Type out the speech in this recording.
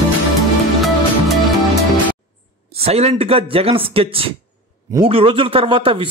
సైలెంట్గా జగన్ స్కెచ్. 3 రోజుల తర్వాత.